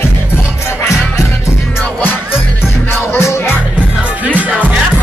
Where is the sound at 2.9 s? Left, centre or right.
Left.